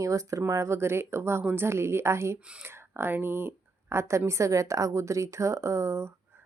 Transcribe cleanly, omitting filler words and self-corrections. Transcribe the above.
वस्त्रमाळ वगैरे वाहून झालेली आहे आणि आता मी सगळ्यात अगोदर इथं.